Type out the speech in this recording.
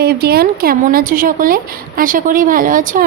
Everyone, কেমন আছো সকলে? আশা করি ভালো আছো।